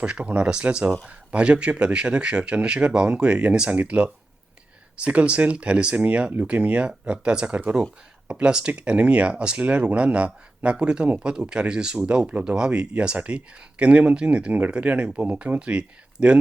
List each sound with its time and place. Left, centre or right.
0.0 s speech: right